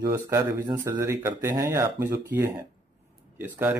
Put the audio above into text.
जो scar revision surgery करते हैं या आप में जो किए हैं, स्कार।